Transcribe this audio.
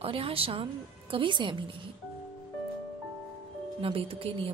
और यहाँ शाम कभी सहमी नहीं, न बेतुके नियम।